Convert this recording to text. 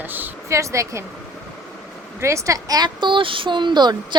Viewers দেখেন ড্রেসটা এত সুন্দর।